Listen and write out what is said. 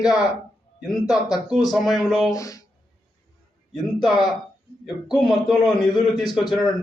ఇంత తక్కువ సమయంలో ఇంత ఎక్కువ మొత్తంలో నిధులు తీసుకొచ్చిన.